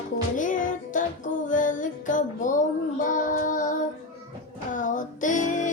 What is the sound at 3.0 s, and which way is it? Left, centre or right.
Child singing, left.